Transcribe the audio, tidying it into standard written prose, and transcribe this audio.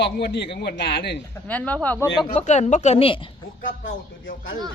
อกงวดนี้กับงวดหน้าเลย แม่นบ่พ่อบ่เกินนี่ 6 กับ 9ตัวเดียวกัน